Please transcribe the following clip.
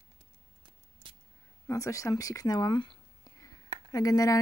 No coś tam psiknęłam. Ale generalnie.